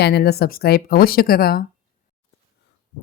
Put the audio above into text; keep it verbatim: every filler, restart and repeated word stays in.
चॅनलला सबस्क्राईब अवश्य करा.